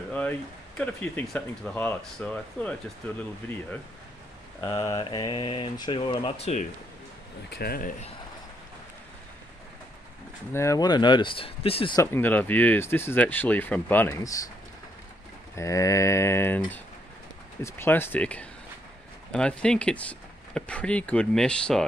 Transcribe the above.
I got a few things happening to the Hilux, so I thought I'd just do a little video and show you what I'm up to. Okay. Now what I noticed, this is something that I've used. This is actually from Bunnings, and it's plastic, and I think it's a pretty good mesh size.